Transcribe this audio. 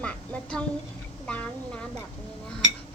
มันต้องล้างน้ำแบบนี้นะคะ